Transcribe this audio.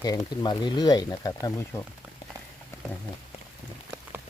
แทงขึ้นมาเรื่อยๆนะครับท่านผู้ชม นะฮะ